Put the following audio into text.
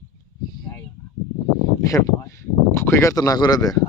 যাইও না। এখান খুইগার তো না করে দে।